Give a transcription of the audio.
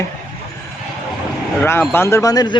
বান্দরবানের যে।